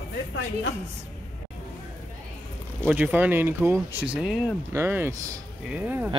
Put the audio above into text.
What'd you find, Andy Cool? Shazam. Nice. Yeah.